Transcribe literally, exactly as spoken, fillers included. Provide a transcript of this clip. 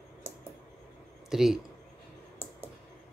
Three.